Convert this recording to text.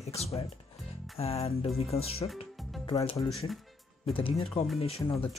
x squared, and we construct trial solution with a linear combination of the